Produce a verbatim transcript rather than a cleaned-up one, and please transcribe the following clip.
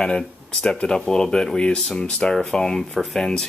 Kind of stepped it up a little bit. We used some styrofoam for fins.